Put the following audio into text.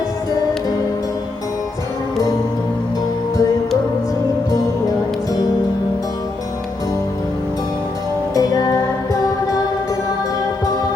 가슴에 작은 불꽃이 피었지. 내가 떠난 그날.